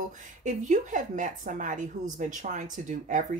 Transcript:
If you have met somebody who's been trying to do everything